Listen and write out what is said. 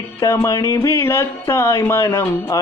மணி விளக்காய் மனம்.